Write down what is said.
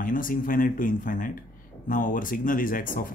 Minus infinite to infinite. Now our signal is x of